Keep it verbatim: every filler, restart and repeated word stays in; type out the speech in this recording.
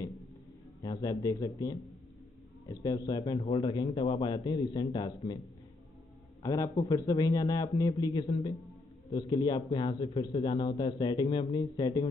यहाँ से आप देख सकती हैं, इस पर आप swipe and hold रखेंगे तब आप आ जाते हैं रिसेंट टास्क में। अगर आपको फिर से वहीं जाना है अपनी एप्लीकेशन पे तो उसके लिए आपको यहाँ से फिर से जाना होता है सेटिंग में। अपनी सेटिंग।